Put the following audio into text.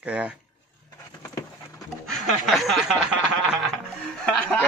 Kaya.